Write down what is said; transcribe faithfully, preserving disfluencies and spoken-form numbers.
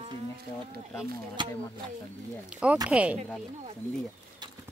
En este otro tramo hacemos la sandillera. Ok. Sandía.